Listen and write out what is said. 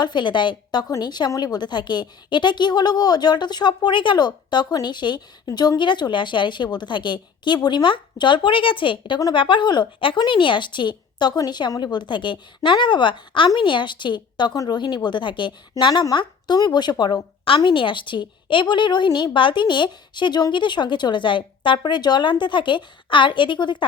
ফেলে দেয়। তখনই শ্যামলী বলতে থাকে, এটা কি হলো গো, জলটা তো সব পড়ে গেল। তখনই সেই জঙ্গিরা চলে আসে আর এসে বলতে থাকে, কি বুড়িমা, জল পড়ে গেছে, এটা কোনো ব্যাপার হলো, এখনই নিয়ে আসছি। তখনই শ্যামলী বলতে থাকে, না না বাবা, আমি নিয়ে আসছি। তখন রোহিণী বলতে থাকে, না না মা, তুমি বসে পড়ো, আমি নিয়ে আসছি। এই বলে রোহিণী বালতি নিয়ে সে জঙ্গিদের সঙ্গে চলে যায়। তারপরে জল আনতে থাকে আর এদিক ওদিক।